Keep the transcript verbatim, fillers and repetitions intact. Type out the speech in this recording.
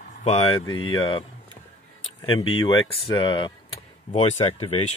By the uh, M B U X uh, voice activation.